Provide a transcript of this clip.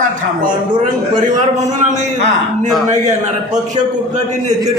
पांडुरंग परिवार म्हणून आम्ही निर्णय घेणार आहे. पक्ष कुठला ते नेते.